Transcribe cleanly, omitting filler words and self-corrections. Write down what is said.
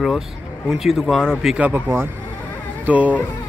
रोज़ ऊंची दुकान और फीका पकवान। तो।